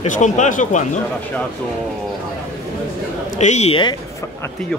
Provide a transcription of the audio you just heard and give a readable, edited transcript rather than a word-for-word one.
È scomparso quando? Ha lasciato. Egli è Attilio.